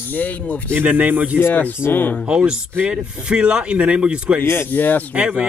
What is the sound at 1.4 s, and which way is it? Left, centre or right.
Speech, left.